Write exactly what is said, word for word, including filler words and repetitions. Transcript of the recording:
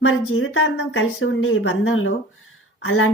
మరి జీవితాంతం కలిసి ఉండే ఈ బంధంలో అలాంటి.